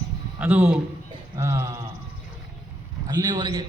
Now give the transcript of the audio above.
ಅದು ಅಲ್ಲಿವರೆಗೆ.